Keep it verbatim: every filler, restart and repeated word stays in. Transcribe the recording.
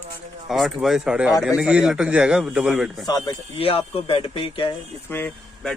आठ बाई साढ़े आठ, यानी कि ये लटक जाएगा डबल बेड पे। सात बाई ये आपको बेड पे क्या है, इसमें बेड।